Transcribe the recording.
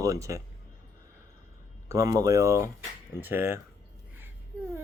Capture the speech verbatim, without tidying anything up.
은채. 그만 먹어요, 은채.